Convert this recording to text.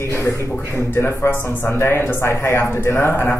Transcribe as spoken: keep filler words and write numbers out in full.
The people cooking dinner for us on Sunday and decide, hey, after dinner and after